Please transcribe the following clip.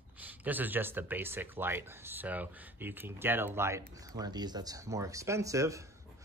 This is just the basic light. So you can get a light, one of these that's more expensive.